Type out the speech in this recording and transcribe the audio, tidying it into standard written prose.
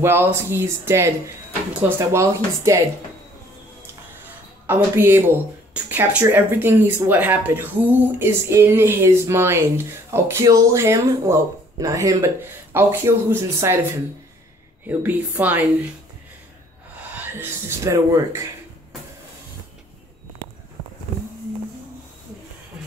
While he's dead, close that while he's dead, I'm gonna be able to capture everything what happened, who is in his mind. I'll kill him. Well, not him, but I'll kill who's inside of him. He'll be fine. This better work.